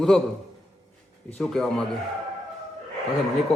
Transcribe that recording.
પૂછો એ શું કહેવા માગે? પછી મને કહો.